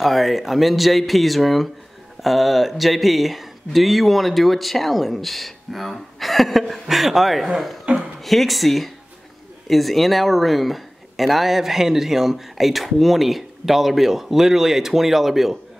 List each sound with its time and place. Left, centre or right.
0.0 s speech: centre
7.9 s speech: right
8.2 s speech: centre